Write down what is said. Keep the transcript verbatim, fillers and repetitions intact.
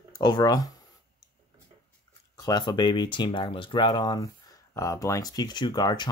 Overall, Cleffa Baby, Team Magma's Groudon, uh, Blank's Pikachu, Garchomp.